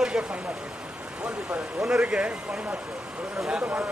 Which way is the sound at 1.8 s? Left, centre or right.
Centre.